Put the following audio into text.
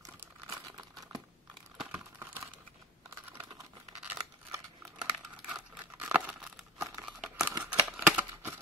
(no speech)